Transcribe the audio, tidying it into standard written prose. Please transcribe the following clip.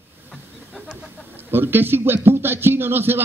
¿Por qué ese hueputa chino no se va?